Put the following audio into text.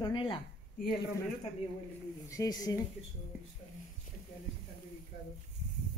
Citronela. Y el romero también huele muy bien. Sí. Que sois tan especiales y tan dedicados.